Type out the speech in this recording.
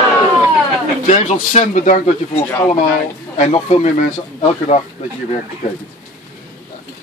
James, ontzettend bedankt dat je voor ons allemaal en nog veel meer mensen elke dag dat je je werk betekent.